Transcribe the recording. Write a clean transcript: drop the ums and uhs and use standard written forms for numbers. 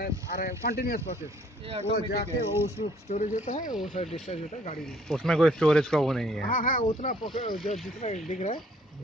आ रहा है, continuous process. वो जाके वो उसमें स्टोरेज होता है, वो साइड डिस्चार्ज होता है गाड़ी में। उसमें कोई स्टोरेज का वो नहीं है। हाँ, उतना जो जितना दिख रहा है।